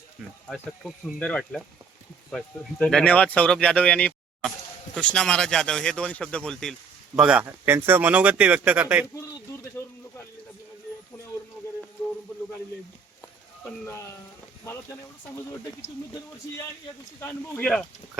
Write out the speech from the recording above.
असं खूप सुंदर वाटलं. बस. धन्यवाद. सौरभ जाधव यांनी. कृष्णा महाराज जाधव हे दोन शब्द बोलतील. बघा, त्यांचं मनोगत ते व्यक्त करतायत. भरपूर दूर देशावरून लोक आलेले आहेत आपले, म्हणजे पुण्यावरून वगैरे, मुंबईवरून पण लोक आलेले आहेत. पण मला त्यांना एवढं सांगायचं वाटतं की तुम्ही दरवर्षी या आणि या गोष्टीचा अनुभव घ्या.